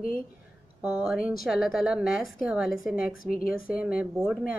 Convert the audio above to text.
और इंशाअल्लाह ताला मैथ्स के हवाले से नेक्स्ट वीडियो से मैं बोर्ड में।